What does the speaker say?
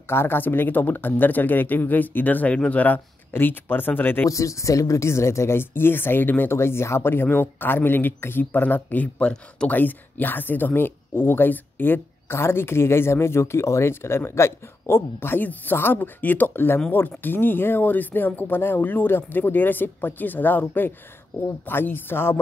Car कहाँ से मिलेगी, तो अपन अंदर चल के देखते हैं, क्योंकि इधर साइड में ज़रा रिच पर्सन रहते हैं, वो सिर्फ सेलिब्रिटीज़ रहते हैं गाइस ये साइड में। तो गाइस यहाँ पर ही हमें वो कार मिलेंगी कहीं पर ना कहीं पर। तो गाइस यहाँ से तो हमें वो गाइस एक कार दिख रही है गाइस हमें, जो कि ऑरेंज कलर में। गाइस ओ भाई साहब ये तो लैम्बोर्गिनी है और इसने हमको बनाया उल्लू और अपने को दे रहे सिर्फ 25,000 रुपये। ओ भाई साहब।